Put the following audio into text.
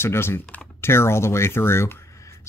So it doesn't tear all the way through.